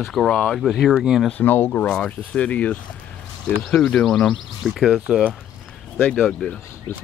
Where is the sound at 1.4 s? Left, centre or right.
Left.